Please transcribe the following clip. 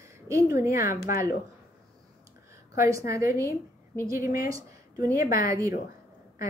این دونه اول رو کارش نداریم، میگیریمش. دونه بعدی رو.